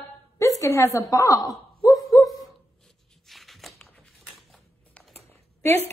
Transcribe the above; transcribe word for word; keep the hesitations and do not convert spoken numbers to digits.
Biscuit has a ball. Woof, woof. Biscuit.